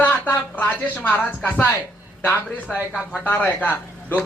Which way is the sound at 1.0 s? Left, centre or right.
Left.